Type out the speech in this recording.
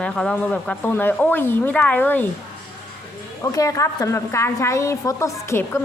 ไหนขอลองดูแบบการ์ตูนหน่อย โอ้ย ไม่ได้เว้ย โอเคครับสำหรับการใช้ Photoscape ก็